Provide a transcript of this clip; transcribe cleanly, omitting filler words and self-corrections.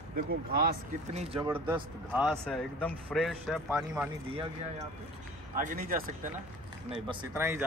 देखो घास कितनी जबरदस्त घास है, एकदम फ्रेश है, पानी वानी दिया गया है यहाँ पे। आगे नहीं जा सकते ना, नहीं बस इतना ही जा।